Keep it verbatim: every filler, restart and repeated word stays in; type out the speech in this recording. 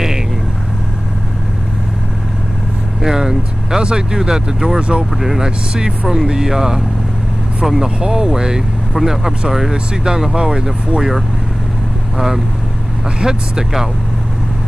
And as I do that, the doors open, and I see from the uh, from the hallway, from the, I'm sorry, I see down the hallway, the foyer, um, a head stick out.